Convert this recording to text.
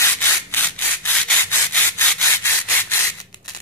(no speech)